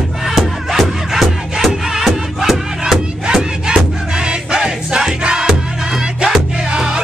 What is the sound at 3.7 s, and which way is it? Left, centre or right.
Music, right.